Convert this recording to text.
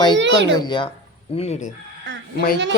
മൈക്കൊന്നുമില്ല, വീട് മൈക്ക്.